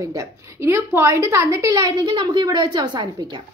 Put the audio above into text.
ഇനി പോയിന്റ് തന്നിട്ടില്ലായിരുന്നെങ്കിൽ നമുക്ക് ഇവിടെ വെച്ച് അവസാനിപ്പിക്കാം.